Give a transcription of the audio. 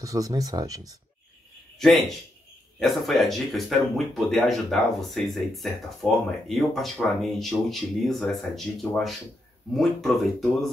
Suas mensagens. Gente, essa foi a dica. Eu espero muito poder ajudar vocês aí de certa forma. Eu, particularmente, eu utilizo essa dica, eu acho muito proveitoso.